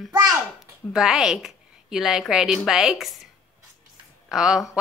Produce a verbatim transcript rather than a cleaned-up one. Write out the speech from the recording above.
Bike. Bike. You like riding bikes? Oh.